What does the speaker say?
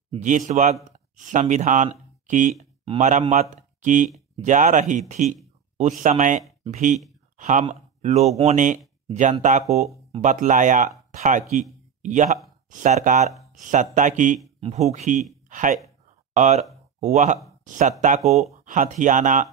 जिस वक्त संविधान की मरम्मत की जा रही थी, उस समय भी हम लोगों ने जनता को बतलाया था कि यह सरकार सत्ता की भूखी है और वह सत्ता को हथियाना।